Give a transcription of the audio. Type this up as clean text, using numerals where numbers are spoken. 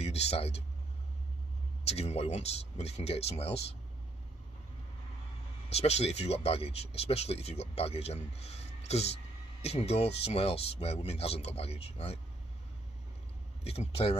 You decide to give him what he wants when he can get it somewhere else? Especially if you've got baggage. Especially if you've got baggage, and because you can go somewhere else where women hasn't got baggage, right? You can play around.